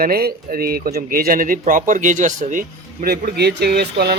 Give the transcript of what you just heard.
కానీ అది కొంచెం గేజ్ అనేది ప్రాపర్ గేజ్ వస్తుంది. మీరు ఎప్పుడు గేజ్ చెక్ చేసుకోవాలన్నా.